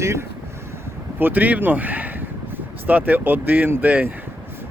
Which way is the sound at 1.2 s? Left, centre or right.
Right.